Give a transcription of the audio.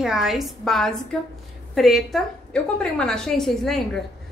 Reais, básica, preta. Eu comprei uma na Shein, vocês lembram?